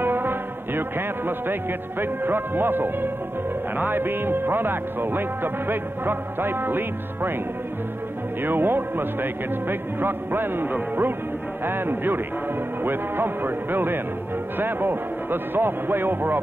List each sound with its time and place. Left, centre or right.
0.0 s music: right
3.7 s a man's voice: right
8.4 s a man's voice: right